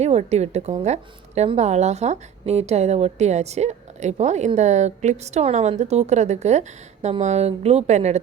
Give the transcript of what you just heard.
ஒட்டி விட்டுக்கோங்க. ரொம்ப அழகாக நீட்டாக இதை ஒட்டியாச்சு. இப்போது இந்த கிளிப் ஸ்டோனை வந்து தூக்குறதுக்கு நம்ம க்ளூ பென் எடுத்து.